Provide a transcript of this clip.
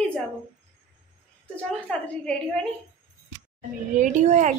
যাব। তো চলো তাড়াতাড়ি রেডি হয়নি, আমি রেডি হয়ে।